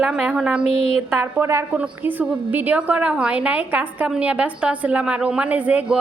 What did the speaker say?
এখন আমি তারপরে আর কোনো কিছু ভিডিও করা হয় নাই, কাজ কাম নিয়ে ব্যস্ত আছিলাম। আর ওমানে যে